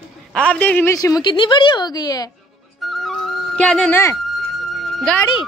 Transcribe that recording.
आप देखिए मेरी शिमू कितनी बड़ी हो गई है। क्या देना है? गाड़ी।